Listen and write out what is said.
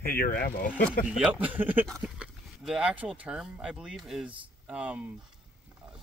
Your ammo. Yep. The actual term, I believe, is